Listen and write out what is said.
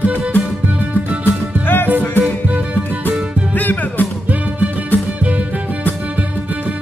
Ese, dímelo.